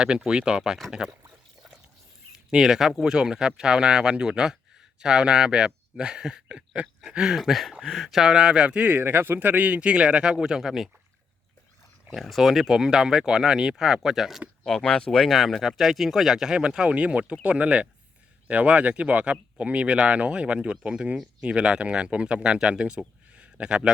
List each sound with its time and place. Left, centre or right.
0.3 s speech: centre
2.5 s speech: centre
7.2 s speech: centre
8.7 s a man's voice: right
9.0 s speech: right; by 10.8 s centre
12.1 s speech: centre
14.6 s speech: centre